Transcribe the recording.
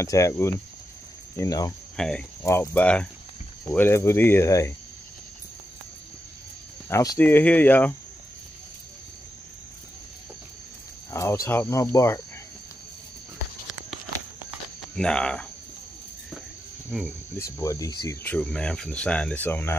Contact with him. You know, hey, walk by, whatever it is, hey. I'm still here, y'all. I don't talk no bark. Nah. This boy DC the Truth, man. I'm finna sign this on out.